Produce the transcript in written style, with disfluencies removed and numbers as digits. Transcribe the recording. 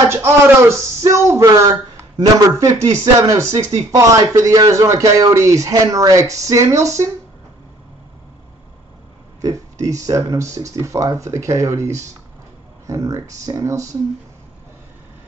Auto Silver, numbered 57 of 65 for the Arizona Coyotes, Henrik Samuelsson. 57 of 65 for the Coyotes, Henrik Samuelsson.